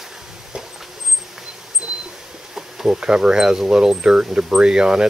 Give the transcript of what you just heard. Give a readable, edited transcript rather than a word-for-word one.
Pool cover has a little dirt and debris on it.